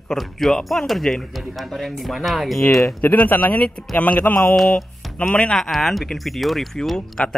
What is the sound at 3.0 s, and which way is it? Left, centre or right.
Speech, left.